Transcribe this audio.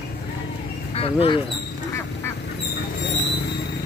Còn bây giờ.